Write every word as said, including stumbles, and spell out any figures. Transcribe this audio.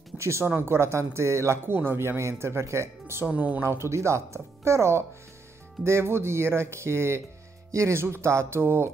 Ci sono ancora tante lacune ovviamente perché sono un autodidatta, però devo dire che il risultato